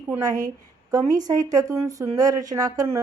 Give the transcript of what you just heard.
गुण आहे. कमी साहित्यातून सुंदर रचना करणं.